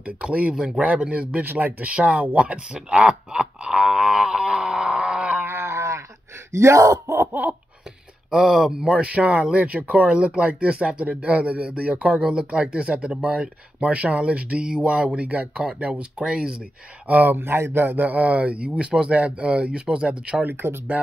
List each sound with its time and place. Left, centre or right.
0.0 s speech: right
0.6 s speech: centre
1.4 s speech: right
1.9 s speech: right
2.2 s a sound: right
5.4 s a sound: right
6.5 s gasp: right
8.3 s speech: centre
17.1 s speech: right
20.4 s speech: right